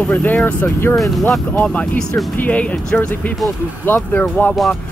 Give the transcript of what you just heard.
Over there, so you're in luck, all my Eastern PA and Jersey people who love their Wawa.